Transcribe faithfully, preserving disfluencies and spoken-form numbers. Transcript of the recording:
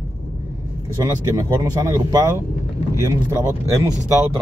Que son las que mejor nos han agrupado y hemos estado, hemos estado trabajando.